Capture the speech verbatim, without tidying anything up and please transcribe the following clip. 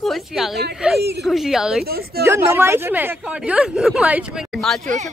खुशी आ गई, खुशी आ गई। जो नुमाइश में जो नुमाइश में।